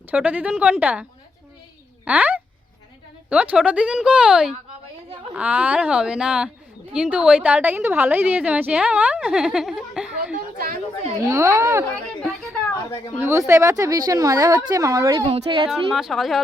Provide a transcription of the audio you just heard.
ছোট দিদুন কোনটা? হ্যাঁ, তোমার ছোট দিদুন কই? আর হবে না, কিন্তু ওই তালটা কিন্তু ভালোই দিয়েছে মাসি। হ্যাঁ মা, বুঝতেই পারছো ভীষণ মজা হচ্ছে। মামার বাড়ি পৌঁছে গেছি। মা সকাল সকাল।